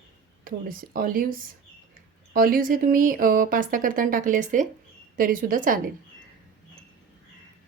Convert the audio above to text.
थोडेसे ऑलिव्ज. ऑलिव्ज हे तुम्ही पास्ता करताना टाकले असते तरीसुद्धा चालेल.